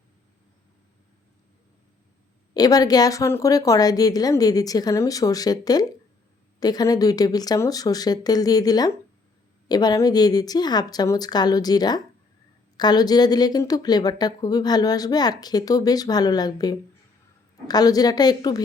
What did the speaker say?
এবার gas on করে কড়াই দিয়ে দিলাম। দিয়ে দিচ্ছি এখানে আমি সর্ষের তেল। তো এখানে 2 টেবিল চামচ সর্ষের তেল দিয়ে দিলাম। এবার আমি দিয়ে দিচ্ছি হাফ চামচ কালো জিরা। কালো জিরা দিলে কিন্তু ফ্লেভারটা খুবই ভালো আসবে আর খেতেও বেশ ভালো লাগবে। কালো জিরাটা একটু